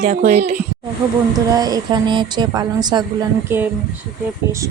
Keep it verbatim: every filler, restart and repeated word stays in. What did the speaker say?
দেখো এটা, দেখো বন্ধুরা, এখানে হচ্ছে পালং শাকগুলানকে মিক্সিতে পেস্ট।